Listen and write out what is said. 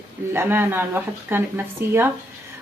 الأمانة الواحد كان بنفسية.